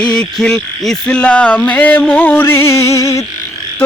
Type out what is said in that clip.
নিখিল ইসলামে মুরিদ।